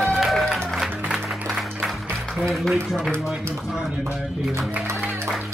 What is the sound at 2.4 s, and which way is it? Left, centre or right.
Speech, centre.